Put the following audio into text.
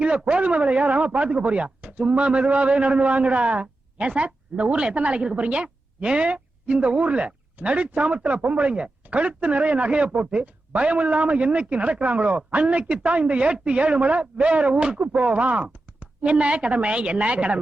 இல்ல கோதுமை விலை ஏறாம பாத்துக்க போறியா? சும்மா மெதுவாவே நடந்து வாங்கடா. ஏன் சார், இந்த ஊர்ல எத்தனை நாளைக்கு இருக்க போறீங்க? ஏன் இந்த ஊர்ல நடுச்சாமத்துல பொம்பளைங்க கழுத்து நிறைய நகைய போட்டு பயம் இல்லாம என்னைக்கு நடக்கிறாங்களோ அன்னைக்கு தான் இந்த ஏட்டு ஏழுமலை வேற ஊருக்கு போவான். என்ன கடமை, என்ன கடமை.